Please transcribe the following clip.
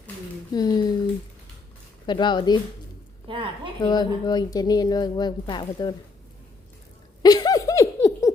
เพิ่นเว้าดิ จ้าแท้ เบิ่งเบิ่งเจนี่ เบิ่งเบิ่งปากเพิ่นต้น